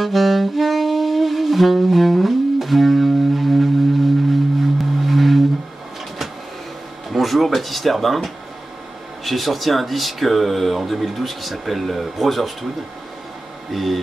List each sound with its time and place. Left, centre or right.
0.0 s saxophone: centre
4.3 s music: centre
7.1 s speech: centre
13.7 s speech: centre